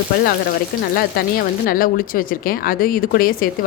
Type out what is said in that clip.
பல் ஆகிற வரைக்கும் நல்லா தனியாக வந்து நல்லா உளிச்சு வச்சுருக்கேன். அது இது கூடயே சேர்த்து.